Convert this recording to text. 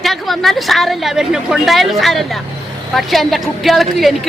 Attack വന്നാലും സാരല്ല, വരുന്ന കൊണ്ടായാലും സാരല്ല. പക്ഷെ എന്റെ കുട്ടികൾക്ക് എനിക്ക്.